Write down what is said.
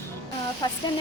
First തന്നെ.